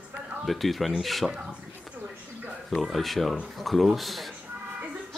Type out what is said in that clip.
Battery is running short, so I shall close.